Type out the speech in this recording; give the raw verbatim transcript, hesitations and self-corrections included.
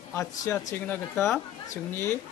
Atchia chengna gita chingni.